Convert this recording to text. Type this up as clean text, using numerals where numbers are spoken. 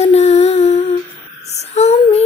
ना। स्वामी।